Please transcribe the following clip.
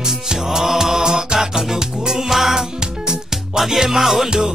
Coka tondũ kuma wathiĩ maũndũ.